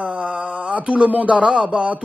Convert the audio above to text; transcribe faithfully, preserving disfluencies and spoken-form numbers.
À tout le monde arabe, à tout.